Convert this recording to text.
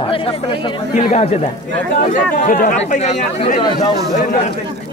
तिल कहाँ छ त?